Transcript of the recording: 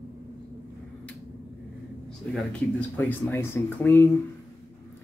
So you got to keep this place nice and clean.